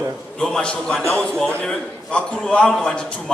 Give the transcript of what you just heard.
Ndo mashoko andaudzwawo nevakuru vangu vandituma.